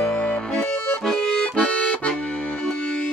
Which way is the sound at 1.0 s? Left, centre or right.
Centre.